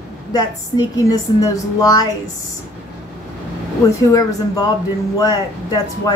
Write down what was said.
That sneakiness and those lies with whoever's involved in what, that's why